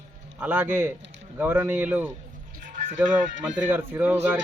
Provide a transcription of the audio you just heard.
అలాగే గౌరవనీయులు మంత్రి గారు శిరో గారి.